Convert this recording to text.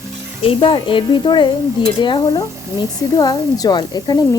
এইবার এর ভিতরে দিয়ে দেওয়া হলো মিক্সি ধোয়া জল। এখানে।